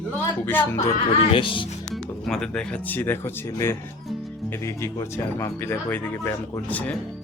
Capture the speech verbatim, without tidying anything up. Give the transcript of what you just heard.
খুবই সুন্দর পরিবেশ। তো তোমাদের দেখাচ্ছি, দেখো ছেলে এদিকে কি করছে আর মাম্পি দেখো এদিকে ব্যায়াম করছে।